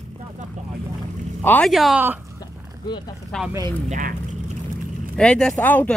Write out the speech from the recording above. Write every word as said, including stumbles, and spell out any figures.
Ajaa! Kyllä tässä saa mennä. Ei tästä auto.